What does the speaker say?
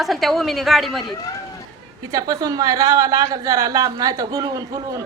असेल त्या ओमिनी गाडीमध्ये. हिच्यापासून माय रावा लागल जरा लांब, नाही तर गुलवून फुलवून.